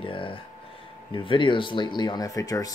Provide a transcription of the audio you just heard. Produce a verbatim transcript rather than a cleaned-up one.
Uh, new videos lately on F H R C.